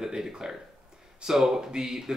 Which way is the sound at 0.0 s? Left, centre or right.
Right.